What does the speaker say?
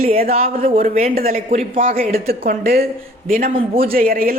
ஏதாவது ஒரு வேண்டுதலை குறிப்பாக எடுத்துக்கொண்டு தினமும் பூஜை அறையில்.